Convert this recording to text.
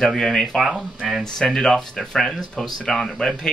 WMA file and send it off to their friends, post it on their web page.